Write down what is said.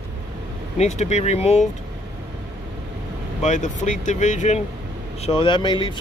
Needs to be removed by the fleet division, so that may leave